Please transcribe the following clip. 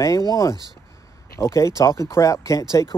Main ones. Okay, talking crap, can't take